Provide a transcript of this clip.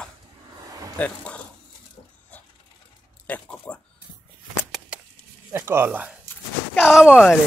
Ecco. Ecco qua. Eccola là. Ciao amore.